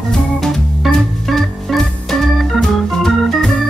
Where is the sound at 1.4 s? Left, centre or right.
Centre.